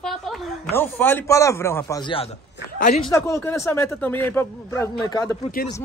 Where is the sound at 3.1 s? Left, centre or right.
Centre.